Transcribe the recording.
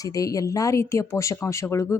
ಇದೆ. ಎಲ್ಲ ರೀತಿಯ ಪೋಷಕಾಂಶಗಳಿಗೂ.